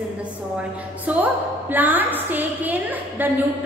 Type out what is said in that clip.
In the soil. So plants take in the nutrients.